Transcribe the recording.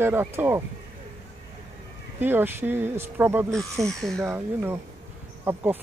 At all. He or she is probably thinking that, you know, I've got